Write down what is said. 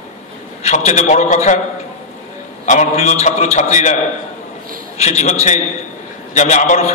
সবচেয়ে বড় কথা আমার প্রিয় ছাত্রছাত্রীরা, সেটি হচ্ছে যে আমি আবারও।